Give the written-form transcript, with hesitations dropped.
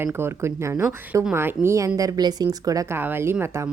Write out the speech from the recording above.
కోరుకుంటున్నాను. మీ అందరి బ్లెస్సింగ్స్ కూడా కావాలి మా తమ్ముడు.